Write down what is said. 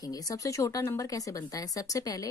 सबसे छोटा नंबर कैसे बनता है? सबसे पहले।